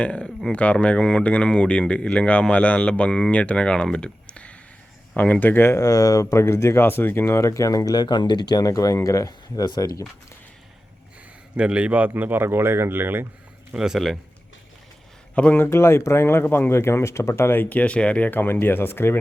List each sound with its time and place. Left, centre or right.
0.0 s speech: centre
3.9 s a sound: centre
5.1 s speech: left
5.8 s speech: left
6.3 s speech: left
7.3 s speech: left
11.5 s a man's voice: centre; by 13.2 s right
13.7 s speech: centre
15.5 s speech: left; by 18.3 s centre
18.3 s speech: left